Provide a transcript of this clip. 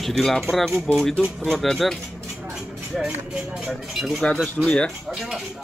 Jadi lapar aku bau itu telur dadar. Aku ke atas dulu ya.